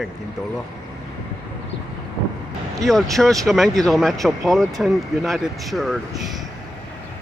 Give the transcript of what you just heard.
人見到咯。呢個 church 個名叫做 Metropolitan United Church。